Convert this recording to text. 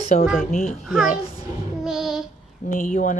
So they need, yes. Me, you want